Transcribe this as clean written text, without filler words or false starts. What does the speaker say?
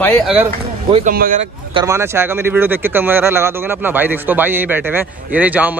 भाई अगर कोई कम वगैरह करवाना चाहेगा मेरी वीडियो देख के कम वगैरह लगा दोगे ना अपना भाई, देख तो भाई यहीं बैठे हुए हैं, ये जाम।